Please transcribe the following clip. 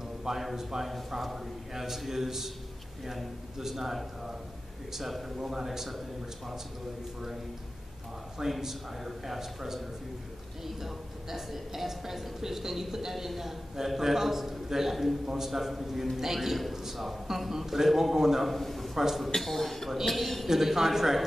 The buyer is buying the property as is and does not accept and will not accept any responsibility for any claims, either past, present, or future. There you go. That's it. Past, present, future. Can you put that in the proposal? That can most definitely be in the Thank you. agreement with the seller. Mhm. But it won't go in the request for proposal, but in the contract.